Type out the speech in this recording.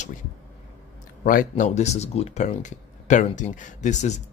Right? Now, this is good parenting. This is